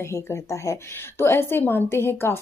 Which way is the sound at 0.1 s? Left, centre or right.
Left.